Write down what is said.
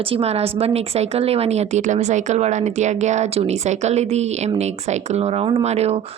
પછી મારા હસબન્ડને એક સાયકલ લેવાની હતી, એટલે અમે સાયકલવાળાને ત્યાં ગયા, જૂની સાયકલ લીધી, એમને એક સાયકલનો રાઉન્ડ માર્યો.